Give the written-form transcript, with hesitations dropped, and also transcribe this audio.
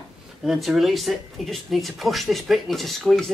And then to release it, you just need to push this bit, you need to squeeze